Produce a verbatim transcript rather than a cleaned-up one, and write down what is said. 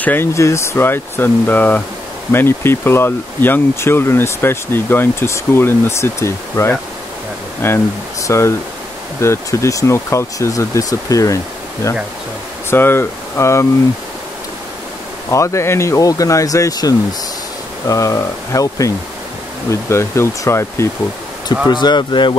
Changes, right? And uh, many people are, young children especially, going to school in the city, right? Yeah, yeah. And so the traditional cultures are disappearing. Yeah. Yeah, so. So, um, are there any organizations uh, helping with the hill tribe people to preserve their